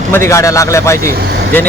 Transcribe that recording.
मध्ये गाड्या लागल्या पाहिजे, जेणे.